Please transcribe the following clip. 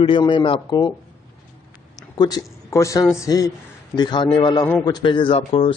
Video में मैं आपको कुछ क्वेश्चंस ही दिखाने वाला हूं, कुछ पेजेस आपको।